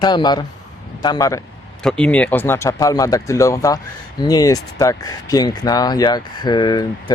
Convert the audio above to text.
Tamar. Tamar to imię oznacza palma daktylowa, nie jest tak piękna jak te